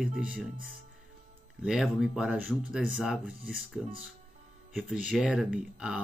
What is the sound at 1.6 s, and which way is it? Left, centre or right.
Speech, centre.